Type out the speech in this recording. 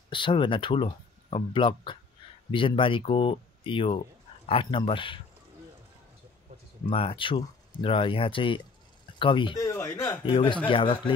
सबैभन्दा ठुलो ब्लक बिजनबारीको यो 8 नम्बरमा छु र यहाँ चाहिँ कवि योगेश ग्यावकले।